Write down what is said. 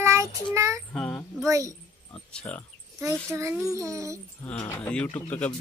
लाई थी ना। हाँ। वही। अच्छा। वही तो बनी है। हाँ, यूट्यूब पे कब?